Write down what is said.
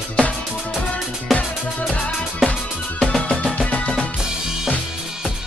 (no speech)